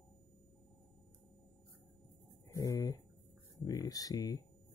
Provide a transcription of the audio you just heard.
A B C.